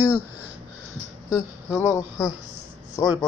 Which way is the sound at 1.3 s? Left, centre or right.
Centre.